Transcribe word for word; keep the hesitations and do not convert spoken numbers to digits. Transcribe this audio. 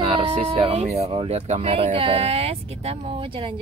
Narsis ya kamu ya kalau lihat kamera Hai ya, Vel. Guys, kita mau jalan-jalan.